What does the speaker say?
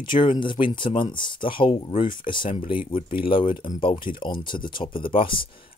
During the winter months, the whole roof assembly would be lowered and bolted onto the top of the bus.